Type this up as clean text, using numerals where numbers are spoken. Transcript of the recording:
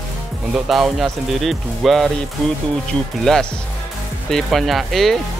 Untuk tahunnya sendiri 2017, tipenya E.